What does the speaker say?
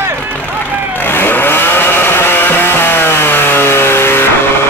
(no speech)